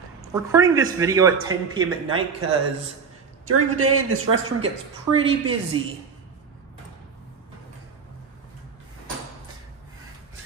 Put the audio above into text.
Recording this video at 10 p.m. at night because during the day this restroom gets pretty busy.